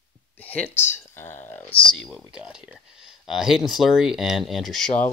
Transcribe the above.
hit. Let's see what we got here. Haydn Fleury and Andrew Shaw.